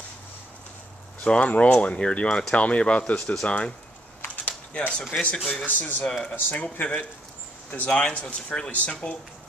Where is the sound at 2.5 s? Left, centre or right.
Left.